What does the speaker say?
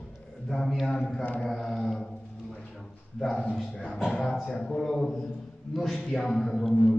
Damian, care a dat niște aberații acolo. Nu știam că domnul